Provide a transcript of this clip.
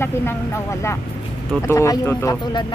Laki nang nawala. Totoo, At saka yung totoo. Katulad.